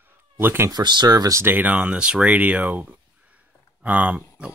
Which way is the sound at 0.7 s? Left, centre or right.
Right.